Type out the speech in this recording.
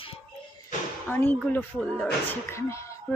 অনেকগুলো ফুল ধরেছে এখানে।